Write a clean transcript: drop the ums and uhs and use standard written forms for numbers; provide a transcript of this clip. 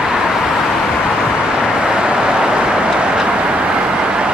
(no speech)